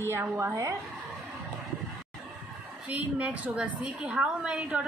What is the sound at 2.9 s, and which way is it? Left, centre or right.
A woman's voice, centre.